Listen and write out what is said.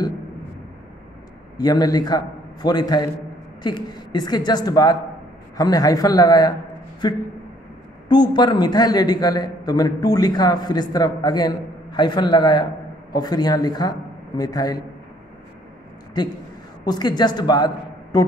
ये हमने लिखा 4 इथाइल, ठीक। इसके जस्ट बाद हमने हाइफन लगाया, फिर 2 पर मिथाइल रेडिकल है तो मैंने 2 लिखा, फिर इस तरफ अगेन हाइफन लगाया और फिर यहाँ लिखा मिथाइल, ठीक। उसके जस्ट बाद।